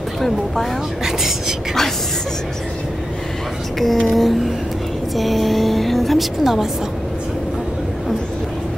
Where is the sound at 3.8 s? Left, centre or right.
Centre.